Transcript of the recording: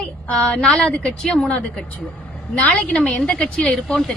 நாலாவது கட்சியோ மூணாவது கட்சியோ, நாளைக்கு நம்ம எந்த கட்சியில இருப்போம்னு.